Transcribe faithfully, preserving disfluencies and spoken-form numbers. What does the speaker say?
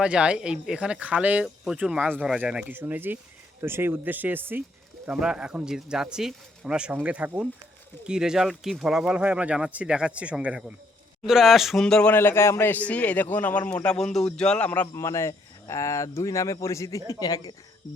যায় এই এখানে খালে প্রচুর মাছ ধরা যায় নাকি শুনেছি, তো সেই উদ্দেশ্যে এসেছি। তো আমরা এখন যে- যাচ্ছি, আমরা সঙ্গে থাকুন, কি রেজাল্ট কি ফলাফল হয় আমরা জানাচ্ছি, দেখাচ্ছি, সঙ্গে থাকুন। বন্ধুরা, সুন্দরবন এলাকায় আমরা এসেছি। এই দেখুন আমার মোটা বন্ধু উজ্জ্বল, আমরা মানে আহ, দুই নামে পরিচিতি, এক।